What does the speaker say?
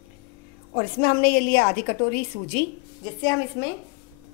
और इसमें हमने ये लिया आधी कटोरी सूजी, जिससे हम इसमें।